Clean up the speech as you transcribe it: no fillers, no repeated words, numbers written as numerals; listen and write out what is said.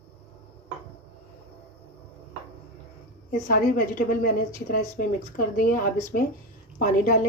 ये सारी वेजिटेबल मैंने अच्छी तरह इसमें मिक्स कर दी है। अब इसमें पानी डालें।